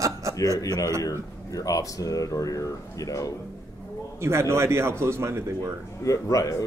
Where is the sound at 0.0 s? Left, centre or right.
Right.